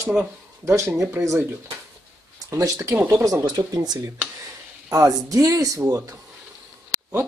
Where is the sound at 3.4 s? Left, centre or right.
Right.